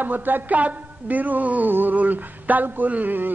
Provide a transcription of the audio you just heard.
متكبر الكل.